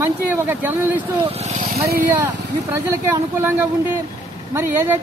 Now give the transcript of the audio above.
మంచి ఒక జర్నలిస్టు మరి ఈ ప్రజలకే అనుకూలంగా ఉండి మరి ఏదైతే.